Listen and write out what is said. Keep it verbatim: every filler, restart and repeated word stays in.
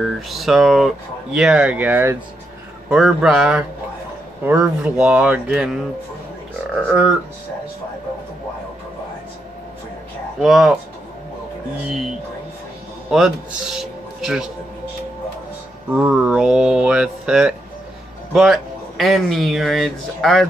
So, yeah, guys, we're back. We're vlogging. Er, well, let's just roll with it. But anyways, I